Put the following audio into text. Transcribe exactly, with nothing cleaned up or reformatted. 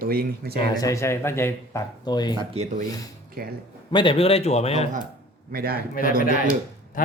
ตัวเองนี่ไม่ใช่อะไร อ่าใช่ใช่ตั้งใจตัดตัวเอง ตัดเกรดตัวเองแค่นั้นเลย ไม่แต่พี่ก็ได้จั่วไหมอะ เพราะว่าไม่ได้ ไม่ได้ เพราะโดน ไม่ได้ ยกเลิก